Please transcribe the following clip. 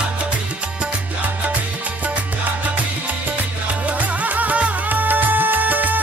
(no speech)